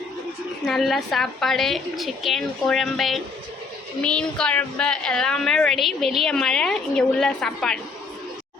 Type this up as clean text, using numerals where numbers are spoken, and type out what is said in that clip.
நல்ல சாப்பாடு, சிக்கன் குழம்பு, மீன் குழம்பு எல்லாமே ரெடி. வெளியே மழை, இங்கே உள்ள சாப்பாடு.